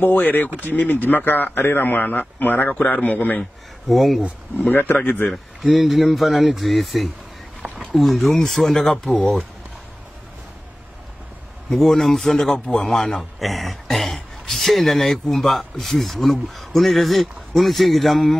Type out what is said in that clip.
Here kuti mimi ndimakarera mwana, mwana akakura ari mumaoko menyu? Hongu. Mungatiраkidzere? Ini ndine mufananidzo yese. Uyu ndo musi wandakapuhwa uyu. Mukuona musi wandakapuhwa mwana uyu. Tichienda naye kumba shuzi unoita sei, unochengeta.